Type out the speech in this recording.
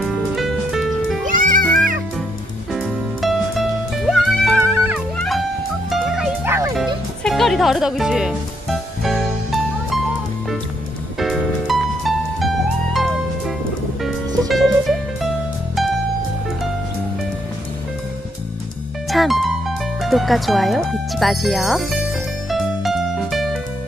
야! 야! 야! 얘가 이상한데? 색깔이 다르다, 그지? 참! 구독과 좋아요 잊지 마세요.